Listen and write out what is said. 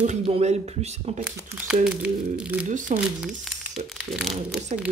Ribambelle plus un paquet tout seul de 210. Il y a un gros sac de